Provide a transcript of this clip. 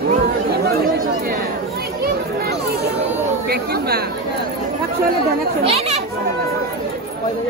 100 দেন, 100।